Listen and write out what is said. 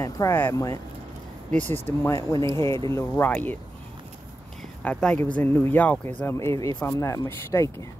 Pride Month. This is the month when they had the little riot. I think it was in New York, if I'm not mistaken.